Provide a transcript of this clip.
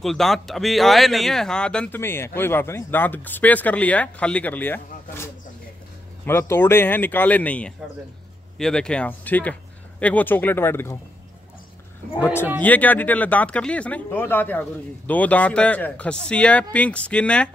कुल दांत अभी आए नहीं है, हाँ दंत में ही है, कोई बात नहीं, दांत स्पेस कर लिया है, खाली कर लिया है, मतलब तोड़े हैं, निकाले नहीं है। ये देखें आप, ठीक है। एक वो चॉकलेट वाइट दिखाओ बच्चा, ये क्या डिटेल है? दांत कर लिए इसने? दो दांत है गुरु जी। दो दांत है, खस्सी है, पिंक स्किन है।